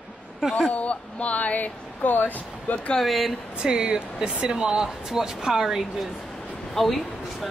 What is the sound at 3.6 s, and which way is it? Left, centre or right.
Speech, right.